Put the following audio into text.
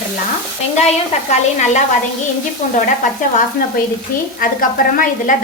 வெங்காயம் தக்காளி நல்லா வதங்கி இஞ்சி பூண்டோட பச்சை வாசனை போயிடுச்சு. அதுக்கப்புறமா இதில்